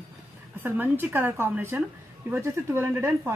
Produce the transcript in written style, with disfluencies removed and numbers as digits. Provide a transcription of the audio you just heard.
అసలు మంచి colour combination. ఇవి వచ్చేసి 1240.